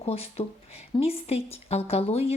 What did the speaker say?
Косту. Містить алкалоїд.